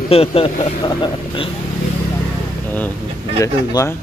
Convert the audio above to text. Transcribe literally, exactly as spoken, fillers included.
Ờ, dễ thương quá.